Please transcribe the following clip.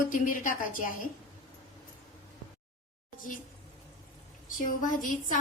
कोथिंबीर टाकायची आहे. शेवभाजी.